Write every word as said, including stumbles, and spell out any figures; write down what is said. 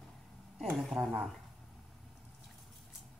Edhe trananë.